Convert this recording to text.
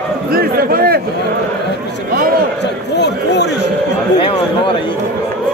Ti se boje! Alo! Evo odgovara igra.